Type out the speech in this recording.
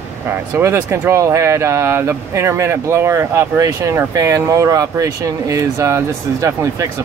Alright, so with this control head, the intermittent blower operation or fan motor operation is, this is definitely fixable.